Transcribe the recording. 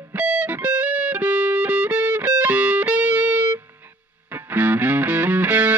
(no speech)